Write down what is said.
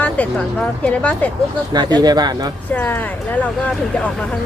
านเสร็จก่อนพอเคลียร์ในบ้านเสร็จปุ๊บก็ หน้าที่แม่บ้านเนาะ ใช่ แล้วเราก็ถึงจะออกมาข้าง